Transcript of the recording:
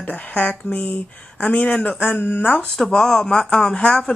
To hack me. I mean, and most of all, my half of